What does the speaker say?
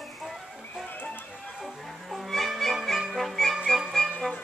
(no speech)